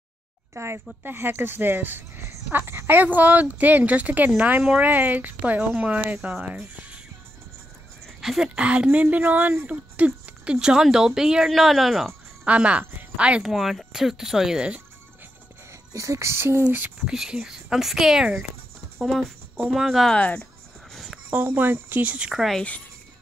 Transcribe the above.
Guys, what the heck is this? I just logged in just to get 9 more eggs, but oh my gosh. Has an admin been on? Did John Doe be here? No, no, no. I'm out. I just want to show you this. It's like seeing spooky scares. I'm scared. Oh my god. Oh my Jesus Christ.